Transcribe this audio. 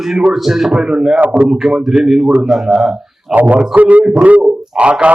నేను కూడా స్టేజ్ పైన ఉన్నా, అప్పుడు ముఖ్యమంత్రి నేను కూడా ఉన్నానా. ఆ వర్కులు ఇప్పుడు ఆ.